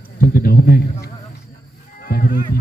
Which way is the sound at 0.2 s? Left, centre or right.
Left.